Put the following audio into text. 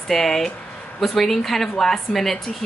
Day. Was waiting kind of last minute to